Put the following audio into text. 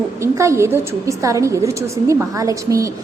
ఇంకా ఏదో చూపిస్తారని ఎదురు చూసింది మహాలక్ష్మి.